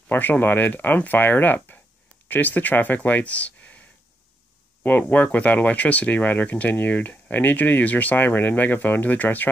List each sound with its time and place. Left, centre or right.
0.1 s speech: left
4.8 s speech: centre